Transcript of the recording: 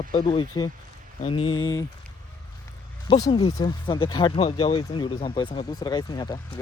हातपाय धुवायचे आणि बसून घ्यायचं. संध्याकाळी 8-9 वाजता जेवायचं आणि व्हिडिओ संपायचं, दुसरं काहीच नाही आता.